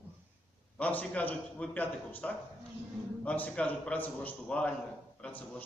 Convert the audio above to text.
Вам всі кажуть, ви п'ятий курс, так? Вам всі кажуть працевлаштування, працевлаштування.